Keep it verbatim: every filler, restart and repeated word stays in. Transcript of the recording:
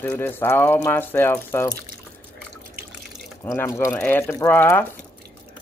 Do this all myself, so, and I'm gonna add the broth.